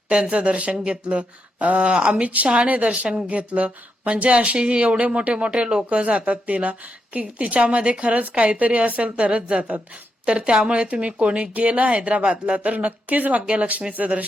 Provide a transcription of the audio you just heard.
त्यांचं दर्शन घेतलं. अमित शहाने दर्शन घेतलं. म्हणजे अशी ही एवढे मोठे मोठे लोक जातात तिला की तिच्यामध्ये खरंच काहीतरी असेल तरच जातात. तर त्यामुळे तुम्ही कोणी गेलं हैदराबादला तर नक्कीच भाग्यलक्ष्मीचं दर्शन.